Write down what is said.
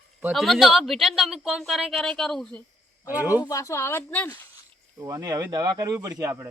અમે તો હવે ભીટન તો અમે કોમ કરાય કરાય કરવું છે. અમારે એવું? પાછું આવે જ ના ને. તો આની હવે દવા કરવી પડશે આપણે.